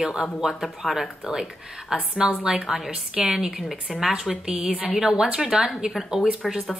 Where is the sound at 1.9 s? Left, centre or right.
Centre.